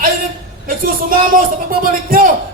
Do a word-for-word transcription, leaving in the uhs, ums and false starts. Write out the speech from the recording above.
Ay nagsusumamo sa pagbabalik niyo.